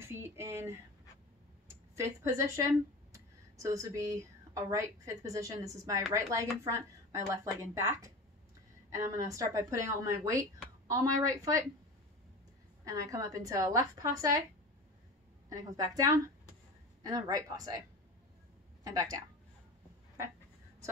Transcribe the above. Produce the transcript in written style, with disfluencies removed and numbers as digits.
Feet in fifth position. So this would be a right fifth position. This is my right leg in front, my left leg in back. And I'm going to start by putting all my weight on my right foot. And I come up into a left passe, and it comes back down, and then right passe, and back down. Okay. So